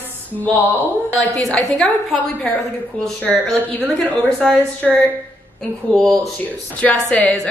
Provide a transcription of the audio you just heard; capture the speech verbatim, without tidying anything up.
Small. I like these. I think I would probably pair it with like a cool shirt or like even like an oversized shirt and cool shoes. Dresses.